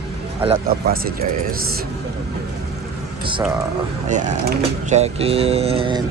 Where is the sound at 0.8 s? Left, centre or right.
Right.